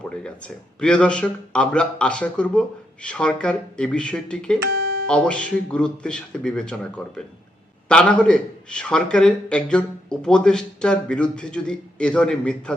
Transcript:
পড়ে গেছে। প্রিয় দর্শক, আমরা আশা করব সরকার এ বিষয়টিকে অবশ্যই গুরুত্বের সাথে বিবেচনা করবেন। তা না হলে সরকারের একজন উপদেষ্টার বিরুদ্ধে যদি এ ধরনের মিথ্যা